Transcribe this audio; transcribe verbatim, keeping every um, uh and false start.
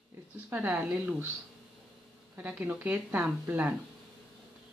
Esto es para darle luz, para que no quede tan plano.